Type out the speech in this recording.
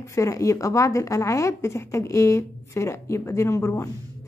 فرق. يبقى بعض الألعاب بتحتاج إيه؟ فرق. يبقى دي number 1.